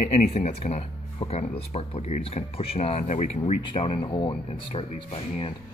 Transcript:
Anything that's gonna hook onto the spark plug here, you just kind of push it on. That way you can reach down in the hole and start these by hand.